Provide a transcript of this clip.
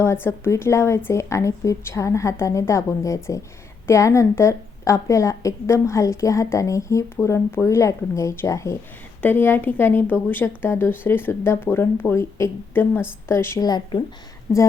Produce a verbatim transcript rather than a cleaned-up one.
गव्हाचं पीठ लावायचे आणि पीठ छान हाताने दाबून घ्यायचे. त्यानंतर आपल्याला एकदम हलक्या हाताने ही पुरणपोळी लाटून घ्यायची आहे. तर या ठिकाणी बघू शकता, दुसरीसुद्धा पुरणपोळी एकदम मस्त अशी लाटून झाली.